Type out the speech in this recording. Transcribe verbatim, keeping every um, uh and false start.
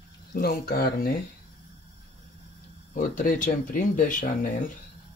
Luăm carne, o trecem prin beșamel.